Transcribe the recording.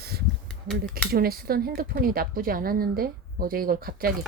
원래 기존에 쓰던 핸드폰이 나쁘지 않았는데 어제 이걸 갑자기.